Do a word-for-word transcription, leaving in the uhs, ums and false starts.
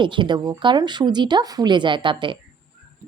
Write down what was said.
রেখে দেবো, কারণ সুজিটা ফুলে যায় তাতে।